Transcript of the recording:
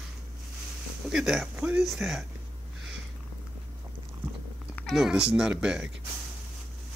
Look at that. What is that? No, this is not a bag.